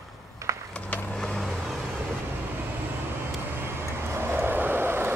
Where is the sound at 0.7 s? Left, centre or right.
Centre.